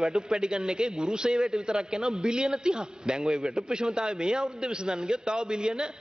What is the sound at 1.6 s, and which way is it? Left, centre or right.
A man's voice, right.